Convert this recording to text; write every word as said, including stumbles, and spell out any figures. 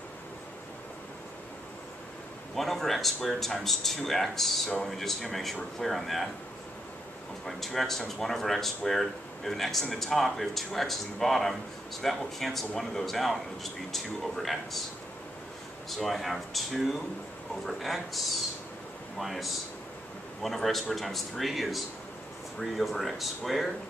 one over x squared times two x, so let me just you know, make sure we're clear on that. Multiplying two x times one over x squared, we have an x in the top, we have two x's in the bottom, so that will cancel one of those out, and it'll just be two over x. So I have two over x minus one over x squared times three is three over x squared.